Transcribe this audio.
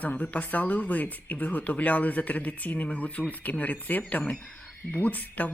Випасали овець і виготовляли за традиційними гуцульськими рецептами буц та